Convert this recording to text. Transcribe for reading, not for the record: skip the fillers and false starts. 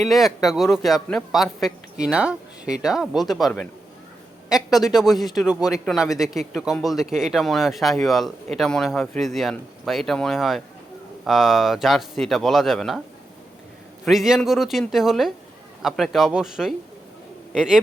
নিলে একটা গরুকে আপনি পারফেক্ট কিনা সেইটা বলতে পারবেন। একটা দুইটা বৈশিষ্ট্যের উপর একটু নাভি দেখে, একটু কম্বল দেখে এটা মনে হয় শাহিওয়াল, এটা মনে হয় ফ্রিজিয়ান, বা এটা মনে হয় জার্সি, এটা বলা যাবে না। ফ্রিজিয়ান গরু চিনতে হলে আপনাকে অবশ্যই এর।